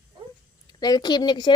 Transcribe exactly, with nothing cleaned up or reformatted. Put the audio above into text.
แล้วก็คลิปนี้ก็สิ